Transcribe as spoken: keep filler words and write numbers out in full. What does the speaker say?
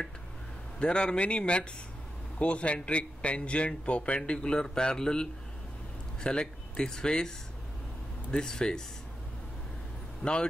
There are many mates: concentric, tangent, perpendicular, parallel. Select this face, this face. Now.